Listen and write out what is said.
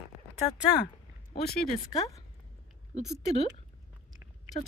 ちゃちゃん、美味しいですか？映ってる？ちゃ。